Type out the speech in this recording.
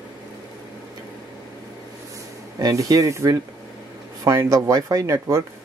And here it will find the Wi-Fi network.